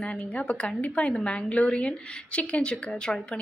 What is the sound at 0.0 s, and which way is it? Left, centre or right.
A woman's voice, centre.